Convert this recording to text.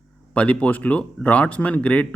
10 పోస్టులు, draftsmen grade.